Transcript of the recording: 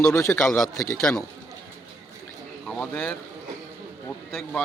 রয়েছে কাল রাত থেকে, কেন? আমাদের প্রত্যেকবার।